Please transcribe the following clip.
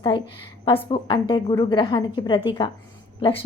పసుపు అంటే గురు గ్రహానికి ప్రతీక. లక్ష్మీ.